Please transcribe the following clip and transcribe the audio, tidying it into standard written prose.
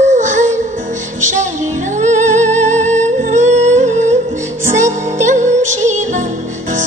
शरणं सत्यं शिवं.